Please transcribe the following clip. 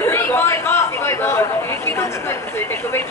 行こう行こう行こう行こう。菊池君についてくべき。